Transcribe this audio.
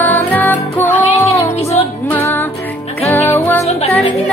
Ang akong gugma, kawang tanan.